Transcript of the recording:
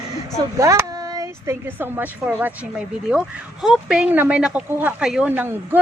So guys, thank you so much for watching my video. Hoping na may nakukuha kayo ng good